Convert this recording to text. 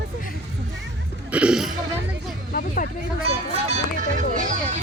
मग आपण पाठीमागे.